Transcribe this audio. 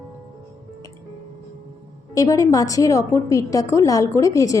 এবারে মাছের অপর পিঠটাকেও লাল করে ভেজে।